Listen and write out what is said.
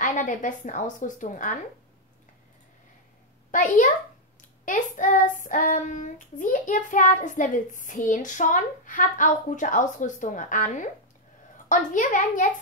Einer der besten Ausrüstungen an. Bei ihr ist es, ihr Pferd ist Level 10 schon, hat auch gute Ausrüstung an. Und wir werden jetzt